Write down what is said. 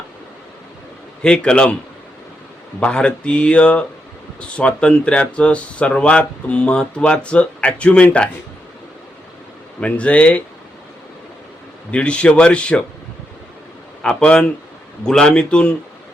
हे कलम भारतीय स्वातंत्र्याचं सर्वात महत्त्वाचं अचिव्हमेंट आहे. म्हणजे 150 वर्ष आपण गुलामीतून.